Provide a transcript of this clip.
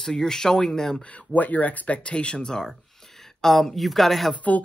So you're showing them what your expectations are. You've got to have full